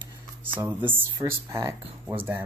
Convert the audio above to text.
So this first pack was damaged.